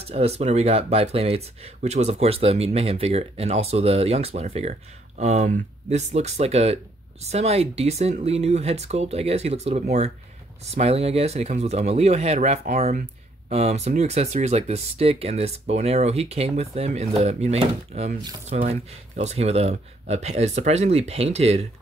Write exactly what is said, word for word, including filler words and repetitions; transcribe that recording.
Uh, Splinter we got by Playmates, which was of course the Mutant Mayhem figure and also the Young Splinter figure. Um, this looks like a semi-decently new head sculpt, I guess. He looks a little bit more smiling, I guess, and it comes with um, a Leo head, Raph arm, um, some new accessories like this stick and this bow and arrow. He came with them in the Mutant Mayhem um, toy line. He also came with a, a, a surprisingly painted